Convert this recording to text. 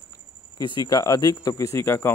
किसी का अधिक तो किसी का कम।